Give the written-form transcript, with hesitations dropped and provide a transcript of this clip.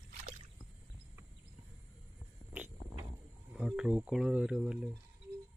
ആ true collar കയറി വന്നല്ലേ.